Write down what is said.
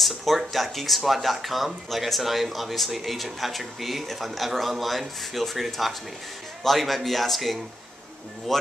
Support.geeksquad.com. Like I said, I am obviously Agent Patrick B. If I'm ever online, feel free to talk to me. A lot of you might be asking, what